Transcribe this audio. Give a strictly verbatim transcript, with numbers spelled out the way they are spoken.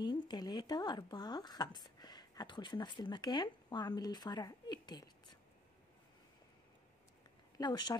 تلاتة أربعة خمسة. هدخل في نفس المكان واعمل الفرع التالت. لو الشرح.